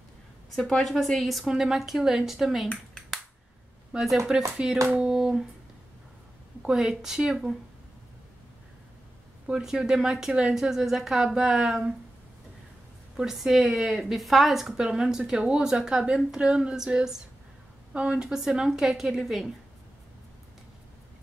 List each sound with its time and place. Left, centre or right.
0.6 s speech: centre
3.9 s speech: centre
4.6 s speech: centre
6.6 s speech: centre
9.5 s speech: centre
13.1 s speech: centre